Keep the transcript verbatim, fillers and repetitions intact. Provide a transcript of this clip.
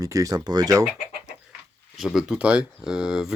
Mi kiedyś tam powiedział, żeby tutaj yy,